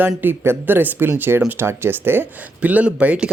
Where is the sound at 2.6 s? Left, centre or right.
Right.